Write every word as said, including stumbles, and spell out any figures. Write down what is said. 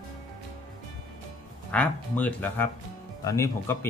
ครับมืดแล้วครับ ตอนนี้ผมก็ปิด